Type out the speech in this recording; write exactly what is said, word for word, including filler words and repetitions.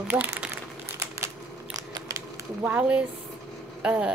Wallace uh,